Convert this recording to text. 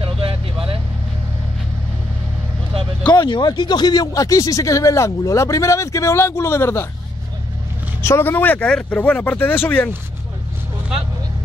Te lo doy a ti, ¿vale? Coño, aquí cogí bien, aquí sí sé que se ve el ángulo. La primera vez que veo el ángulo de verdad. Solo que me voy a caer, pero bueno, aparte de eso, bien.